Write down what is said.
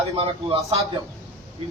అది మనకు అసాధ్యం.